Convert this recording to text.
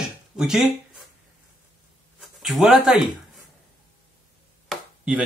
Ok? Tu vois la taille? Il va